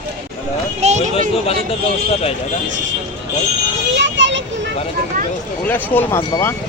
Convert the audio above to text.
ওগুলো শোল মাছ বাবা।